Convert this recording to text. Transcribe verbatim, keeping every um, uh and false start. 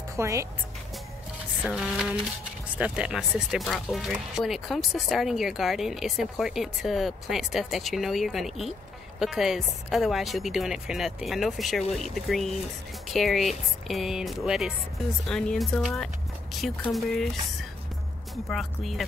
Plant some stuff that my sister brought over. When it comes to starting your garden, it's important to plant stuff that you know you're gonna eat, because otherwise you'll be doing it for nothing. I know for sure we'll eat the greens, carrots, and lettuce. Use onions a lot, cucumbers, broccoli.